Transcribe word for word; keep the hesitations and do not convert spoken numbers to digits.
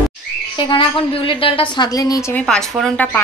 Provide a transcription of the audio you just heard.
এখানে এখন বিউলির ডালটা সাঁতলে নিয়েছি আমি, পাঁচ ফোড়নটা।